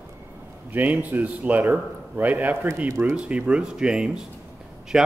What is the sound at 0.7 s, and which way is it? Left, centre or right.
Speech, centre.